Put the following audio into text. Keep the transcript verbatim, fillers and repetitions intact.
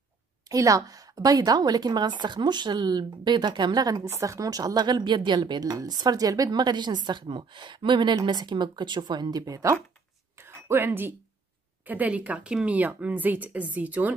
إلى بيضة، ولكن ما غنستخدموش البيضة كاملة، غنستخدموا ان شاء الله غير البيض ديال البيض، الصفر ديال البيض ما غاديش نستخدموه. المهم هنا البنات كما كتشوفوا عندي بيضة، وعندي كذلك كمية من زيت الزيتون.